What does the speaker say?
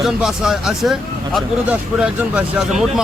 একজন বাসা আছে আর গুরুদাসপুরে একজন বাসা আছে, মোট।